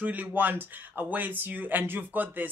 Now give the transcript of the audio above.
Truly want awaits you, and you've got this.